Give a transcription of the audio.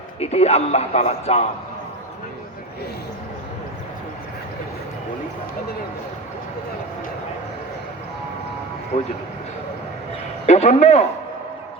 এটি আল্লাহ তাআলা চান। এই জন্য।